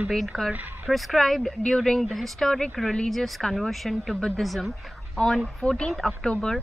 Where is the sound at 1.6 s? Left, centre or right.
Centre.